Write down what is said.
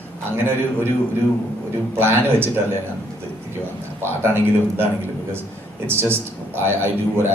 അങ്ങനെ ഒരു പ്ലാൻ വെച്ചിട്ടല്ലേ ഞാൻ ഇതിലേക്ക് വന്നത്. പാട്ടാണെങ്കിലും എന്താണെങ്കിലും, because it's just I do.